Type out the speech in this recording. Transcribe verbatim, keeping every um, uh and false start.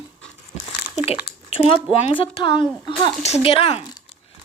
이렇게 종합 왕사탕 두 개랑.